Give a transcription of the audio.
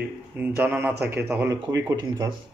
জানা না থাকে তাহলে খুবই কঠিন কাজ।